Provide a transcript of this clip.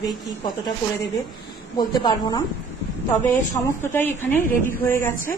কি কতটা করে দেবে বলতে পারবো না, তবে সমস্তটাই এখানে রেডি হয়ে গেছে।